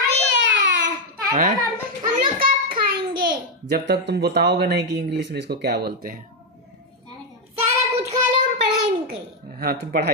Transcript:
हैं? हम लोग कब खाएंगे? जब तक तुम बताओगे नहीं कि इंग्लिश में इसको क्या बोलते हैं। सारा कुछ खा लो, हम पढ़ाई नहीं करेंगे। हाँ, तुम पढ़ाई।